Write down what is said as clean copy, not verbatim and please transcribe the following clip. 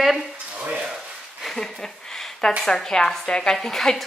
Babe? Oh yeah. That's sarcastic. I think I